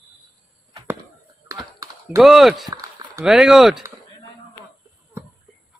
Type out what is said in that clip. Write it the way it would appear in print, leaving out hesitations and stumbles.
Good. Very good.